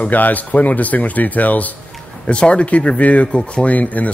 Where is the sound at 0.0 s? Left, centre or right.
Left.